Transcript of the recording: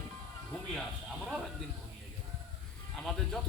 ঘুমিয়ে আছে, আমরাও একদিন ঘুমিয়ে যাব। আমাদের যত